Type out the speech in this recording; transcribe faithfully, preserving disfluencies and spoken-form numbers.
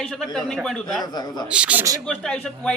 आयुष्याचा turning point होता. प्रत्येक गोष्ट आयुष्यात वाईट.